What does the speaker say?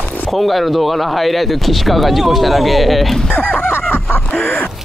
今回の動画のハイライト、岸川が事故しただけ。